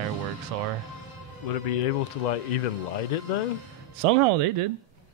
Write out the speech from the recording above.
Fireworks are. Would it be able to, like, even light it, though? Somehow they did.